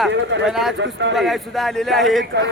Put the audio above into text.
पण आज कुस्ती बघायला सुद्धा आलेले आहेत.